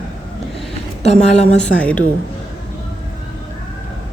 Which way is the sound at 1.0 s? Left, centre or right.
Left.